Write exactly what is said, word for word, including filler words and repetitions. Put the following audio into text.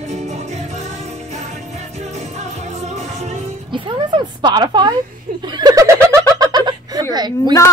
You found this on Spotify? Okay, we not.